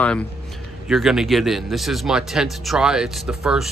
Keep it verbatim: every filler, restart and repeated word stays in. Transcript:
You're gonna get in. This is my tenth try. It's the first.